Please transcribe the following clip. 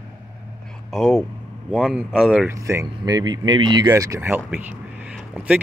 Oh, one other thing. Maybe you guys can help me. I'm thinking